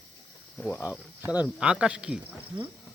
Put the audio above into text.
Wow, শালার আকাশ কি!